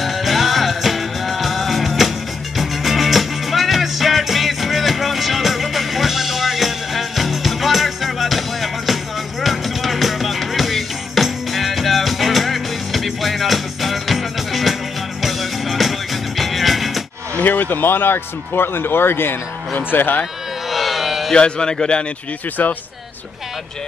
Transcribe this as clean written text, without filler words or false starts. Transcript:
My name is Jared Mees. We're the Grown Children. We're from Portland, Oregon, and the Monarchs are about to play a bunch of songs. We're on tour for about 3 weeks, and we're very pleased to be playing out in the sun. The sun doesn't shine a whole lot in Portland, so it's really good to be here. I'm here with the Monarchs from Portland, Oregon. Everyone say hi. You guys want to go down and introduce yourselves? I'm Jay.